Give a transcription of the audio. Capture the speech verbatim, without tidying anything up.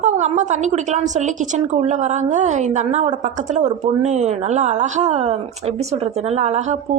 அவங்க அம்மா தண்ணி குடிக்கலாம்னு சொல்லி கிச்சனுக்கு உள்ளே வராங்க. இந்த அண்ணாவோட பக்கத்தில் ஒரு பொண்ணு நல்லா அழகாக, எப்படி சொல்கிறது, நல்லா அழகாக பூ.